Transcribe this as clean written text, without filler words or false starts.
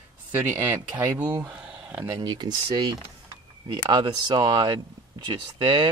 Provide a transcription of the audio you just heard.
30 amp cable, and then you can see the other side just there.